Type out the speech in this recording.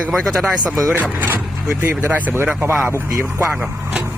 มันก็จะได้เสมอนะครับ พื้นที่มันจะได้เสมอนะเพราะว่าบุ้งกีมันกว้างครับ